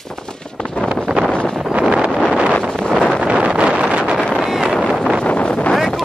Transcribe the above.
Ecco.